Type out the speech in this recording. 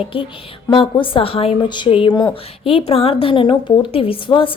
మాకు సహాయము చేయుము. ఈ ప్రార్థనను పూర్తి విశ్వాసం.